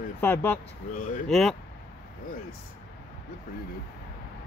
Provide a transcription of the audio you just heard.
$5. Really? Yeah. Nice. Good for you, dude.